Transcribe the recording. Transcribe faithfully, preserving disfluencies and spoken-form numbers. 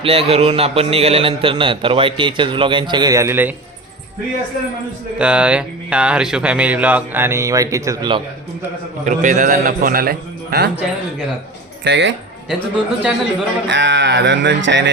आपल्या घरून आपण निघाल्यानंतर ना तर Y T H S blog यांच्या घरी आलेलं आहे. तर ह्या हर्षू फॅमिली ब्लॉग आणि Y T H S blog. रुपये दादांना फोन आलाय. हा, काय काय? त्यांचं दोन दोन चॅनल बरोबर. हा, दोन दोन चॅनल.